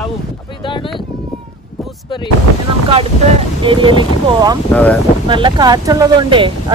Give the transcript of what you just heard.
അപ്പൊ ഇതാണ് ഗൂസ്ബെറി. നമുക്ക് അടുത്ത ഏരിയയിലേക്ക് പോവാം. നല്ല കാറ്റുള്ളതുകൊണ്ടേ.